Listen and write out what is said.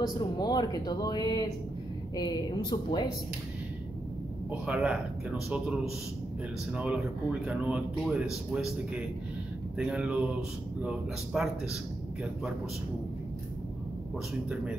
Es rumor, que todo es un supuesto. Ojalá que nosotros, el Senado de la República, no actúe después de que tengan las partes que actuar por su intermedio.